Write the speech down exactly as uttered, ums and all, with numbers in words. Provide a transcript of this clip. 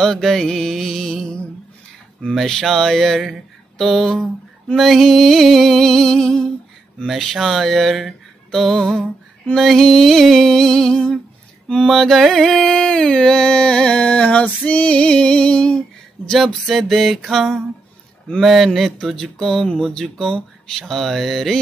गई। मैं शायर तो नहीं, मैं शायर तो नहीं, मगर हंसी जब से देखा मैंने तुझको मुझको शायरी।